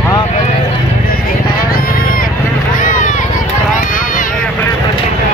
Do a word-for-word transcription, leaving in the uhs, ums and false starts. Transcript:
हाँ।